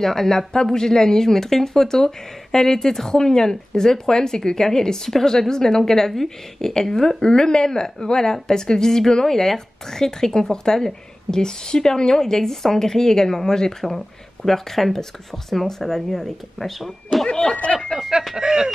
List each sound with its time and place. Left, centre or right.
0.0 s speech: centre
17.3 s speech: left
17.9 s a sound: centre